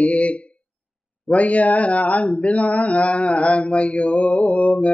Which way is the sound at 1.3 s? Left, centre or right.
Left.